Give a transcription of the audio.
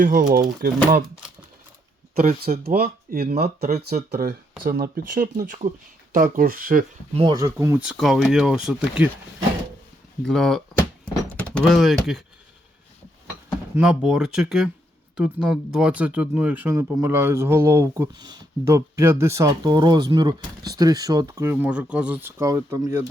Головки на 32 і на 33. Це на підшипничку. Також ще, може, кому цікаво, є ось такі для великих наборчики. Тут на 21, якщо не помиляюсь, головку до 50 розміру з тріщоткою. Може, кого зацікавить, там є.